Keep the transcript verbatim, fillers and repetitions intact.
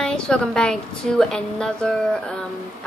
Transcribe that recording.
Guys, welcome back to another um,